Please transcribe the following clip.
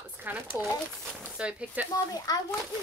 It was kind of cool. So I picked up. Mommy, I want to.